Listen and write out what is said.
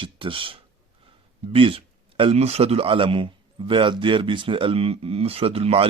Çeşittir. 1. El müfredül alemu veya diğer bir ismi el müfredül.